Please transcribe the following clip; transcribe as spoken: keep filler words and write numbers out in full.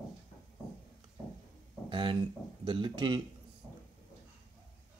And the little